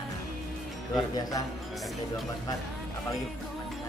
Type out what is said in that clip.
Luar biasa RT 244, apalagi.